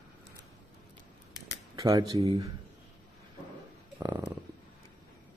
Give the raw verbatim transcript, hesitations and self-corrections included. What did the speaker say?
Try to uh,